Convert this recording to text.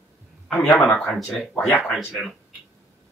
Ama yɛama no akwankyerɛ, wayɛ akwankyerɛ no.